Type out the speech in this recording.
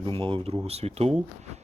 Думали в Другу світову.